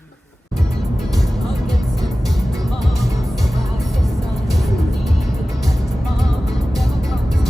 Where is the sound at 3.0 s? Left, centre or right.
Centre.